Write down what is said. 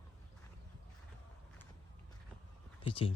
ที่จริง